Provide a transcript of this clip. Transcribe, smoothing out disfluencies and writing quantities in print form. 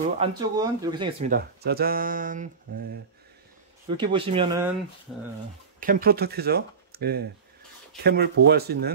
안쪽은 이렇게 생겼습니다. 짜잔. 예. 이렇게 보시면은 cam protector죠. 예. 캠을 보호할 수 있는.